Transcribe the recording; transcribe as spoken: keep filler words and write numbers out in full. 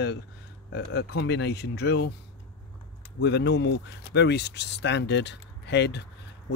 A, a combination drill with a normal, very standard head.